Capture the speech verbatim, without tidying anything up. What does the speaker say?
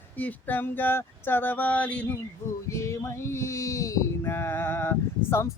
ఇష్టంగా చదవాలి నువ్వు ఏమైనా. సంస్.